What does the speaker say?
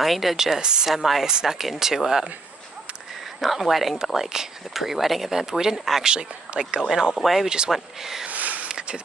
Kinda just semi snuck into a, not wedding, but like the pre-wedding event, but we didn't actually like go in all the way. We just went through the